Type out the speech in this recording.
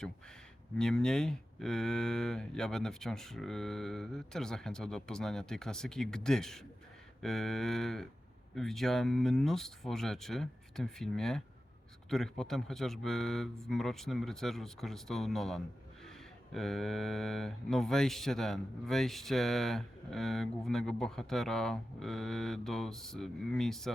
Niemniej ja będę wciąż też zachęcał do poznania tej klasyki, gdyż widziałem mnóstwo rzeczy w tym filmie, z których potem chociażby w Mrocznym Rycerzu skorzystał Nolan. No wejście głównego bohatera do miejsca.